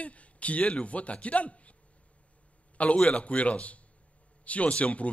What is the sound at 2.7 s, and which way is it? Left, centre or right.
Speech, left.